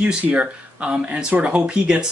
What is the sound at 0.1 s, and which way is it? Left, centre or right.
Speech, right.